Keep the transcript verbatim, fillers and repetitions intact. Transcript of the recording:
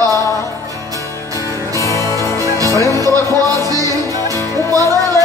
Sembra quasi un mare.